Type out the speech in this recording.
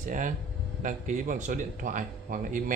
Sẽ đăng ký bằng số điện thoại hoặc là email.